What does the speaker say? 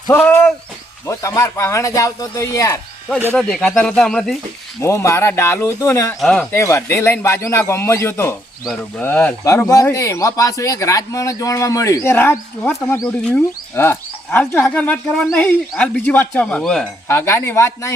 હો, હું તમાર પહાણ જ આવતો તો યાર. તો જતા દેખાતા નતા હમણાંથી. હું મારા ડાલુ હતું ને, તે વર્ધી લઈને બાજુના ગામમાં જ હતો. બરોબર. બરોબર, તે એમાં પાછું એક રાજમણ જાણવા મળ્યું. એ રાત જો તમારે જોડે રહ્યું. હા. હાલ તો હગન વાત કરવાની નહીં, હાલ બીજી વાત છે અમારે. ઓવે. હગાની વાત નહીં.